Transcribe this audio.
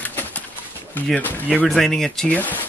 ये भी डिज़ाइनिंग अच्छी है।